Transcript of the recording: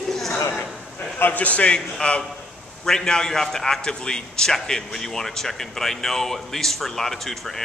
Okay. I'm just saying, right now you have to actively check in when you want to check in, but I know at least for Latitude for